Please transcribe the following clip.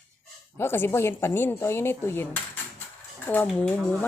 เขาก็สิบ่เห็นปลานิลตัวอยู่ในตู้เย็น เพราะว่าหมูมัน